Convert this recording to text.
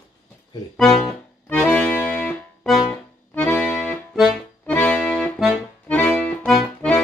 Hadi.